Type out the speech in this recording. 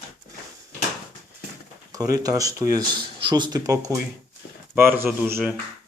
Korytarz, tu jest szósty pokój, bardzo duży.